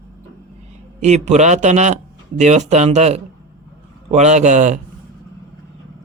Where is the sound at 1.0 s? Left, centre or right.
Right.